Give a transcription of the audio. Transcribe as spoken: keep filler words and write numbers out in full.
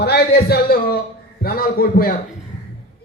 పరాయి దేశాల్లో ప్రాణాలు కోల్పోయారు.